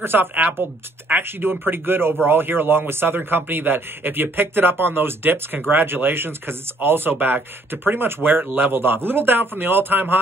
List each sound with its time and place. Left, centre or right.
0.0 s speech: right